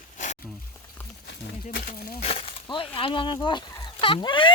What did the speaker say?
Hindi mo kung ano. Hoy, ano nga ko?